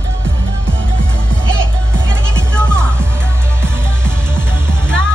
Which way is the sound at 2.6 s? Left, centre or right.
Centre.